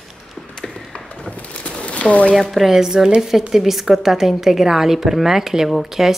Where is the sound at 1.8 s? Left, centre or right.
Left.